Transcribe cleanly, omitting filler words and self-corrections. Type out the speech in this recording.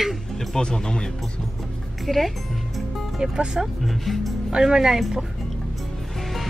예뻐서, 너무 예뻐서. 그래? 예뻤어? 응. 얼마나 예뻐?